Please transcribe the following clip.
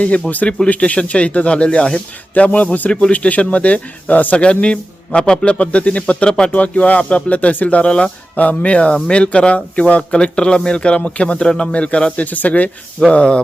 हे भोसरी पोलीस स्टेशनच्या इथं झालेले आहे. त्यामुळे भोसरी पोलीस स्टेशनमध्ये सगळ्यांनी आपापल्या पद्धतीने पत्र पाठवा किंवा आपापल्या तहसीलदाराला मेल करा किंवा कलेक्टरला मेल करा, मुख्यमंत्र्यांना मेल करा. त्याचे सगळे.